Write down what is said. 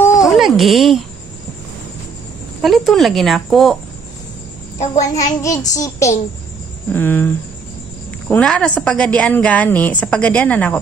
Oh, lagi. Paliton lagi nako. Tag 100 shipping. Kung naara sa Pagadian gani, sa Pagadian na nako.